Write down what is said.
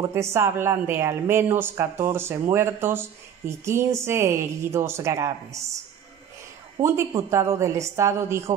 Reportes hablan de al menos 14 muertos y 15 heridos graves. Un diputado del estado dijo.